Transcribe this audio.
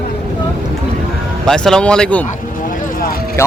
ভাই আসসালামু আলাইকুম।